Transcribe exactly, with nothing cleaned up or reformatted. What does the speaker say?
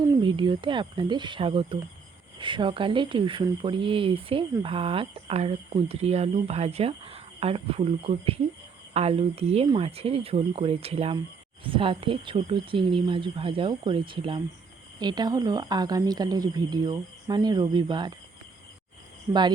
ভিডিওতে আপনাদের স্বাগত। সকালে টিউশন পড়িয়ে এসে ভাত আর কুঁদরি আলু ভাজা আর ফুলকপি আলু দিয়ে মাছের ঝোল করেছিলাম, সাথে ছোট চিংড়ি মাছ ভাজাও করেছিলাম। এটা হলো আগামীকালের ভিডিও, মানে রবিবার। বাড়ি।